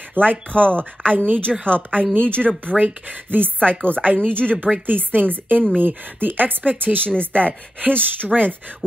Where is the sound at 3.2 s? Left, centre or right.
Right.